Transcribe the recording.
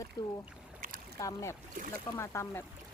ดู ตาม map แล้วก็มาตาม map.